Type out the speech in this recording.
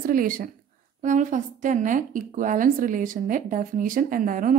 Relation. അപ്പോൾ നമ്മൾ first തന്നെ ഇക്വാലൻസ് റിലേഷന്റെ ഡെഫിനേഷൻ എന്തായിരുന്നു.